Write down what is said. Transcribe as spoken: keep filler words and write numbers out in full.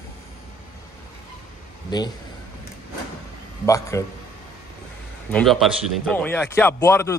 Bem bacana. Vamos ver a parte de dentro agora. Bom, e aqui a bordo.